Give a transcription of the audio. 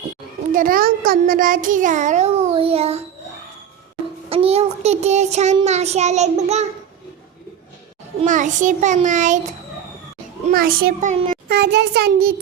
जरा कमराची झाडं बघूया. आणि किती छान मासे आले बघा. मासे पण आहेत, मासे पण. माझ्या संगीत.